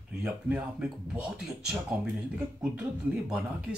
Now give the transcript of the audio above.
तो ये अपने आप में एक बहुत ही अच्छा कॉम्बिनेशन। देखिए कुदरत ने बना के।